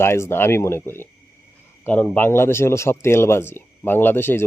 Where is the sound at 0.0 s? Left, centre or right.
Left.